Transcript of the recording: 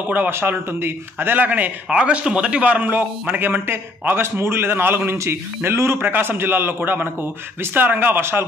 కూడా వర్షాలు ఉంటుంది. అదేలాగానే ఆగస్టు మొదటి వారంలో మనకేమంటే ఆగస్టు 3 లేదా 4 నుంచి నెల్లూరు, ప్రకాశం జిల్లాల్లో కూడా మనకు విస్తారంగా వర్షాలు.